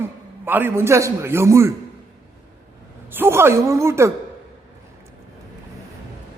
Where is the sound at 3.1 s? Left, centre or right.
Centre.